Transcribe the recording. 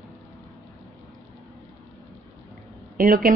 En lo que